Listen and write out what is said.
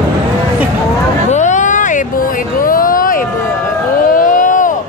Bu, ibu, ibu, ibu, ibu.